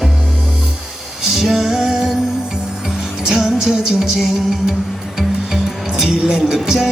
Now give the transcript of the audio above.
ฉัน ถามเธอจริงๆ ที่เล่นกับใจ